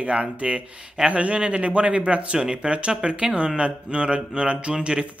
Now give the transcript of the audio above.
Elegante. È la stagione delle buone vibrazioni, perciò perché non aggiungere